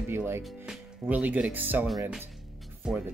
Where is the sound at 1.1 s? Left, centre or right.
Right.